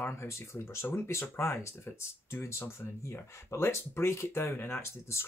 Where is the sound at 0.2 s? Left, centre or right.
Left.